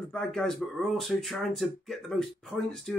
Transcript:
Bad guys, but we're also trying to get the most points doing